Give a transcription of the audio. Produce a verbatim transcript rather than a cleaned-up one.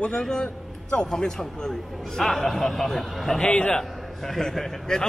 我只能说，在我旁边唱歌的啊，很黑是。